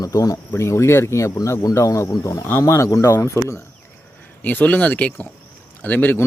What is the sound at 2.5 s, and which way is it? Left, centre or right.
Speech, left.